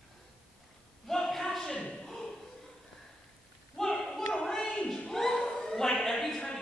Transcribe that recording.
What passion! What a range! Like every time.